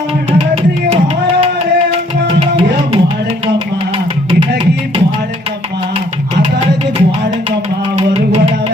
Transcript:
நடத்தி வாராளே அங்காளம்மா. ஏ பாடுங்கம்மா, இன்னைக்கு பாடுங்கம்மா, அத்தாளுக்கு பாடுங்கம்மா ஒரு.